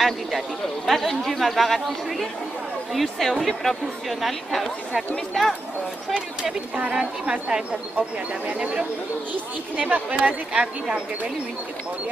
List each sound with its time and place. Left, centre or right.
0.8 s speech: centre
6.4 s speech: right